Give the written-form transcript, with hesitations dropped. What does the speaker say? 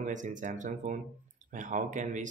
Guys, in Samsung phone, how can we